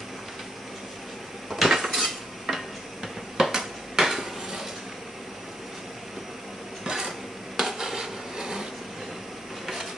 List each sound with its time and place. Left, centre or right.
1.5 s cutlery: centre
2.0 s dishes: centre
6.8 s a sound: right
7.1 s dishes: centre